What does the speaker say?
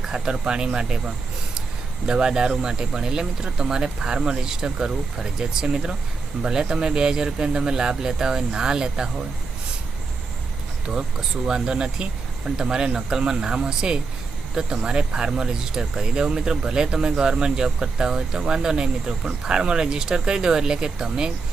ખાતર પાણી માટે પણ, દવા દારૂ માટે પણ. એટલે મિત્રો, તમારે ફાર્મ રજિસ્ટર કરવું ફરજિયાત છે મિત્રો. ભલે તમે 2000 રૂપિયાનો તમે લાભ લેતા હોય, ના લેતા હોય તો કશું વાંધો નથી, પણ તમારે નકલમાં નામ હશે તો તમારે ફાર્મ રજિસ્ટર કરી દેવું મિત્રો. ભલે તમે ગવર્મેન્ટ જોબ કરતા હોય તો વાંધો નહીં મિત્રો, પણ ફાર્મ રજિસ્ટર કરી દો એટલે કે તમે.